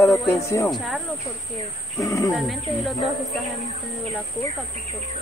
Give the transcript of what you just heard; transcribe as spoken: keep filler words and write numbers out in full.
Atención. Escucharlo porque realmente los dos quizás hemos tenido la culpa, pues porque.